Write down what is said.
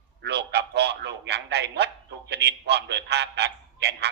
โรคกระเพาะ โรคหยังได้หมดทุกชนิด พร้อมด้วยผ่าตัดแขนหัก